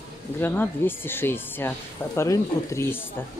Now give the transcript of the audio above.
Гранат 260, а по рынку 300.